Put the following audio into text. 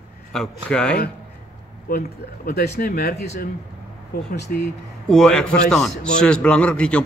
Okay. Want hy sny merkies in volgens die O, ek verstaan. So is belangrik dat jy hom